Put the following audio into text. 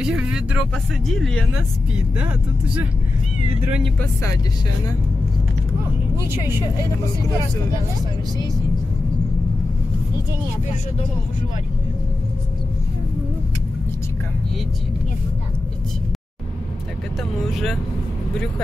Ее в ведро посадили, и она спит, да? А тут уже в ведро не посадишь, и она... Ну, ничего, еще это последний раз, когда она с нами съездит. Иди нет. Теперь уже дома выживать будет. Иди ко мне, иди. Нет, вот так. Иди. Так, это мы уже в брюхо.